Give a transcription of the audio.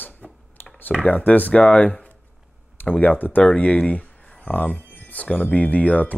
So we got this guy and we got the 3080. It's gonna be the